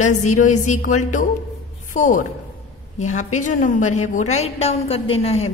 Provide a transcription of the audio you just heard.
Plus 0 is equal to 4। यहाँ पे जो नंबर है वो राइट डाउन कर देना है।